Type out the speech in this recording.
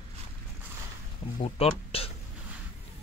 বুটত।